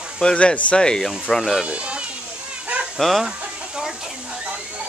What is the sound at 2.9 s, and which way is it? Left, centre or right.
Speech, centre.